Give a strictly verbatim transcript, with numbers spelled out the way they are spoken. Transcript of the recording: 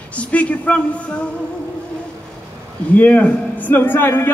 Speak it from your soul. Yeah, it's no title, y'all.